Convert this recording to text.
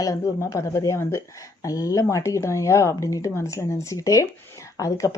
வந்து ஒரு மாதிரி பதப்பதையாக வந்து நல்லா மாட்டிக்கிட்டோம் ஐயா அப்படின்ட்டு மனசில் நினச்சிக்கிட்டே அதுக்கப்புறம்.